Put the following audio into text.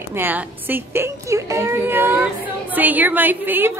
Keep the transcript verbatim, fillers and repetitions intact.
Now, say thank you, Thank you, Ariel. Say you're my favorite.